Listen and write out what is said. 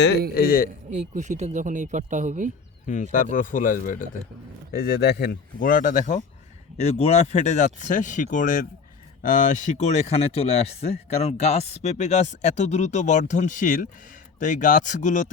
এই যে এই কুশিটা যখন এই পাটটা হবে, তারপরে ফুল আসবে এটাতে। এই যে দেখেন গোড়াটা দেখো, এই যে গোড়া ফেটে যাচ্ছে, শিকড় এখানে চলে আসছে। কারণ গাছ, পেঁপে গাছ এত দ্রুত বর্ধনশীল, তো এই গাছগুলোতে।